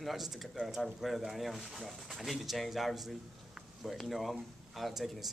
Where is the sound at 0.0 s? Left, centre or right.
Centre.